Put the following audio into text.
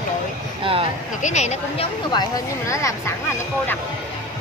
Nguội. Thì cái này nó cũng giống như vậy thôi, nhưng mà nó làm sẵn là nó cô đặc.